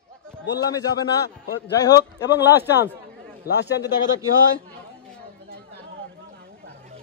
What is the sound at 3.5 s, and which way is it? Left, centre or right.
Speech, left.